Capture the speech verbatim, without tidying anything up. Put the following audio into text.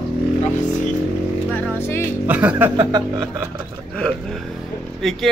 Rosi. Mbak Rosi. Iki.